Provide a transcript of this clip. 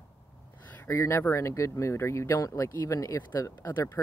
Or you're never in a good mood, or you don't, like, even if the other